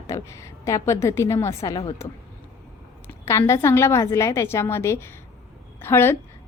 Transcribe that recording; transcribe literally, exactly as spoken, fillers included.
त्या पद्धतीनं मसाला होतो. कांदा चांगला भाजला आहे, त्याच्यामध्ये हळद.